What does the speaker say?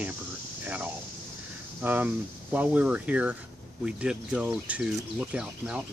Camper at all. While we were here, we did go to Lookout Mountain.